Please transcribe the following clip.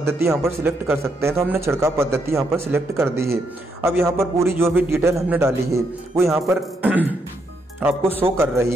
पद्धति यहाँ पर सिलेक्ट कर सकते हैं। तो हमने छिड़काव पद्धति यहाँ पर सिलेक्ट कर दी है। अब यहाँ पर पूरी जो भी डिटेल हमने डाली है वो यहाँ पर आपको शो कर रही।